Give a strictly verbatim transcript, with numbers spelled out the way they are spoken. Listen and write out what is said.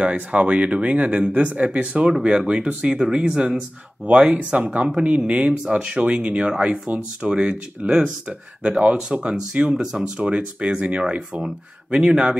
Guys, how are you doing? And in this episode, we are going to see the reasons why some company names are showing in your iPhone storage list that also consumed some storage space in your iPhone. When you navigate